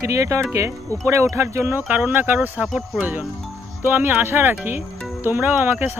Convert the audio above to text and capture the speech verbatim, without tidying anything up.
ক্রিয়েটরকে উপরে ওঠার জন্য কারোর না কারোর সাপোর্ট প্রয়োজন। তো আমি আশা রাখি তোমরাও আমাকে।